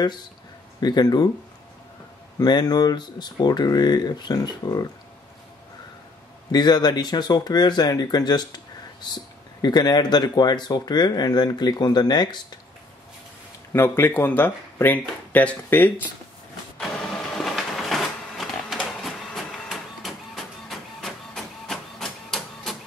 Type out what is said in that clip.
We can do manuals, support options for. These are the additional softwares, and you can add the required software and then click on the next. Now click on the print test page.